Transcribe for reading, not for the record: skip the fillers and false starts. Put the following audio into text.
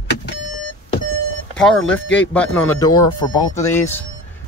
Power lift gate button on the door for both of these.